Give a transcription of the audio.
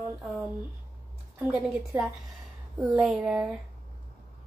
I'm gonna get to that later.